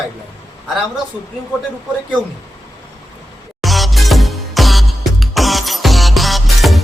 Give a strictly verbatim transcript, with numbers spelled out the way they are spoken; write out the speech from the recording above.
Guideline. আর আমরা supreme কোর্টের উপরে কেউ নেই।